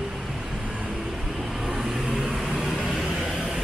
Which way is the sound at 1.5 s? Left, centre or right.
Centre.